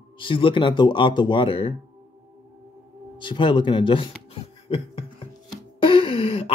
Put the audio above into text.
She's looking at the out the water. She's probably looking at Justin.